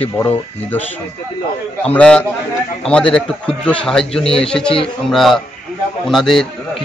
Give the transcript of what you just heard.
বড় নিদর্শন। আমরা আমাদের একটু ক্ষুদ্র সাহায্য নিয়ে এসেছি। আমরা ওনাদের।